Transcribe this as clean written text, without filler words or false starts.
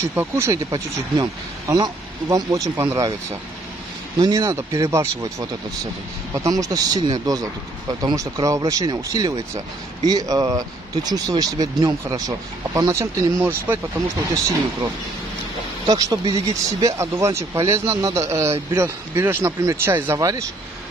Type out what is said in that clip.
Чуть покушайте по чуть-чуть днем, она вам очень понравится. Но не надо перебарщивать вот это все, потому что сильная доза тут, потому что кровообращение усиливается, и ты чувствуешь себя днем хорошо. А по ночам ты не можешь спать, потому что у тебя сильная кровь. Так что берегите себя, одуванчик полезно. Надо, берешь, например, чай заваришь.